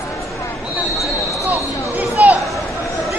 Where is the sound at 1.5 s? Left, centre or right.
Right.